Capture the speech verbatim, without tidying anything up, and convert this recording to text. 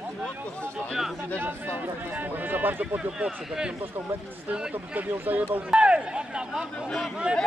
Trochę za bardzo pod nią podszedł. Jak ją dostał metr z tyłu, to by wtedy ją zajebał.